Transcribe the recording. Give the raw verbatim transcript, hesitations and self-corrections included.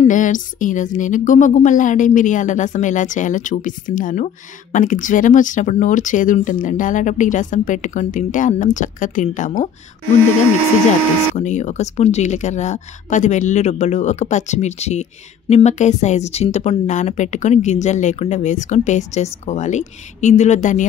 ఈరోజు నేను గుమగుమలాడే మిరియాల రసం ఎలా చేయాలో చూపిస్తున్నాను. మనకి జ్వరం వచ్చినప్పుడు నోరు చేదు ఉంటుందండి, అలాంటప్పుడు ఈ రసం పెట్టుకొని తింటే అన్నం చక్కగా తింటాము. ముందుగా మిక్సీ జార్ తీసుకొని ఒక స్పూన్ జీలకర్ర, పది వెల్లుల్లి రుబ్బలు, ఒక పచ్చిమిర్చి, నిమ్మకాయ సైజు చింతపండు నానబెట్టుకొని గింజలు లేకుండా వేసుకొని పేస్ట్ చేసుకోవాలి. ఇందులో ధనియా